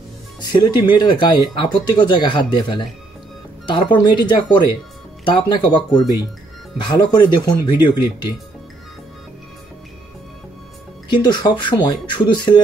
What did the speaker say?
ছেলেটি মেয়েটার গায়ে আপত্তিকর জায়গায় হাত দিয়ে ফেলে। তারপর মেয়েটি যা করে তা আপনাকে অবাক করবেই। ভালো করে দেখুন ভিডিও ক্লিপটি। কিন্তু সব সময় শুধু ছেলেরা।